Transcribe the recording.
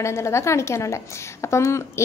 എന്നുള്ളതാണ് കാണിക്കാനുള്ളത്. അപ്പം.